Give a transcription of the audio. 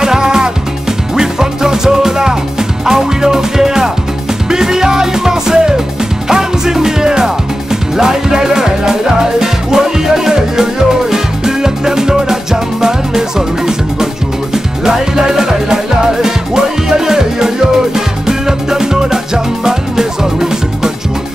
Hard. We from Tortola and we don't care. BVI massive, hands in the air. Lie, lie, lie, lie, lie. Whoa, yeah, yeah, yeah, yeah. Let them know that Jamban is always in control. Lie, lie, lie, lie, lie, lie. Whoa, yeah, yeah, yeah, yeah. Let them know that Jamban is always in control.